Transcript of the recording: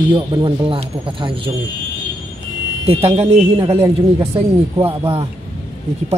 Ïoh ban wan bylla hapoh ka thaiñ jong ngi. Te tang kane hi na ka liang jong ngi ka seng ngi kwah ba ïa ki.